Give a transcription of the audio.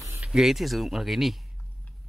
Ghế thì sử dụng là ghế nỉ.